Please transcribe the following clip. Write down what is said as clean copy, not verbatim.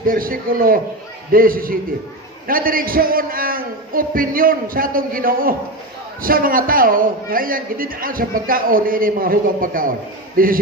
Versikulo 17. Nadirigsoon ang opinyon sa atong Ginoo sa mga tao nga iyang gidid-an sa pagkaon ini mga hugaw pagkaon.